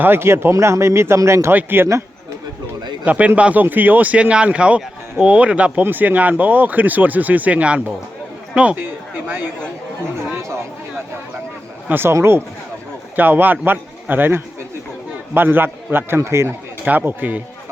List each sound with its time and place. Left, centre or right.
0.0 s speech: right
1.5 s speech: right
3.0 s speech: centre
8.8 s a sound: right
11.9 s speech: right
16.8 s speech: right